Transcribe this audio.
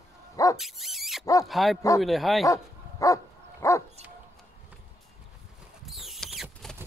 Hai, puiule, hai!